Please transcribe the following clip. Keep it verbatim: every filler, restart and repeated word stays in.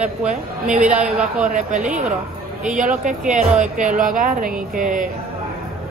Después mi vida iba a correr peligro. Y yo lo que quiero es que lo agarren y que.